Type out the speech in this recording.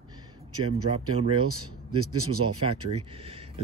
Gem drop down rails. This was all factory. And